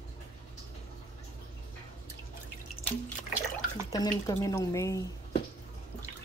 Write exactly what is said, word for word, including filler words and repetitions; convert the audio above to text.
Nagtanim kami nung May.